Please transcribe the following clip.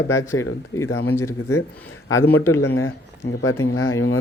Back side வந்து இது அமைஞ்சிருக்குது. அது மட்டும் இல்லைங்க, இங்கே பார்த்தீங்களா இவங்க.